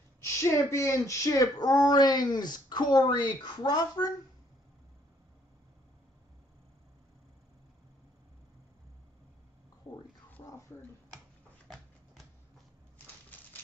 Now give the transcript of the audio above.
Championship rings, Corey Crawford. Corey Crawford.